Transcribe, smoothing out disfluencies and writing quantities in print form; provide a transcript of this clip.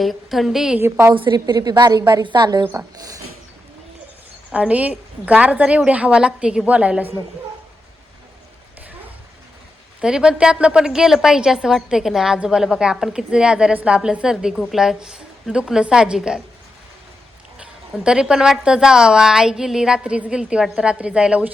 थंडी ही पाऊस रिपी रिपी बारीक बारीक चालू आहे का आणि गार जर एवढी हवा लागते की बोलायलाच नको. तरी पण त्यातनं पण गेलं पाहिजे असं वाटतंय की नाही. आजोबाला बघा, आपण किती जरी आजारी असलो, आपलं सर्दी खोकला दुखणं साहजिक आहे, पण तरी पण वाटतं जावा. आई गेली, रात्रीच गेलती वाटतं, रात्री जायला उशीर.